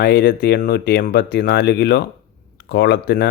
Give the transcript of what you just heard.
1884 kilo, കോളത്തിന്.